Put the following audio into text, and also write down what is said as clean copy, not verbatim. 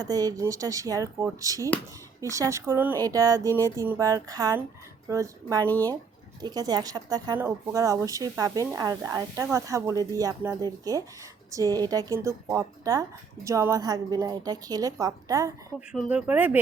এই জিনিসটা শেয়ার করছি। বিশ্বাস করুন, এটা দিনে 3বার খান রোজ বানিয়ে, ঠিক আছে, এক সপ্তাহ খান, উপকার অবশ্যই পাবেন। আর আরেকটা কথা বলে দিই আপনাদেরকে, যে এটা কিন্তু কফটা জমা থাকবে না, এটা খেলে কফটা খুব সুন্দর করে।